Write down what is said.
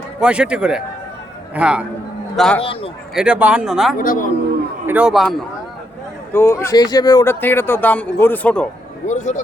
65 করে। হ্যাঁ, তা এটা 52 না? এটাও 52। তো সেই হিসেবে ওটার থেকে এটা তো দাম গরু ছোট। গরু ছোট।